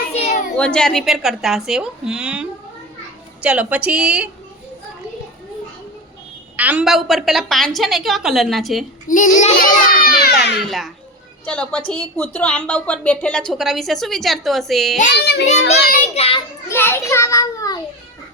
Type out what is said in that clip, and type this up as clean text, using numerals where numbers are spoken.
ઓજાર repair કરતા હશે એવું. ચલો, પછી આંબા ઉપર પેલા પાન છે ને, કેવા કલરના છે? લીલા. લીલા લીલા. ચલો, પછી કૂતરો આંબા ઉપર બેઠેલા છોકરા વિશે શું વિચારતો હશે?